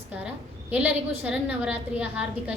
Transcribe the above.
ನಮಸ್ಕಾರ ಎಲ್ಲರಿಗೂ ಶರನ್ನವರಾತ್ರಿಯ ಹಾರ್ದಿಕ.